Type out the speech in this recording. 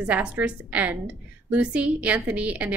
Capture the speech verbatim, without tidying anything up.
Disastrous end, Lucy, Anthony, and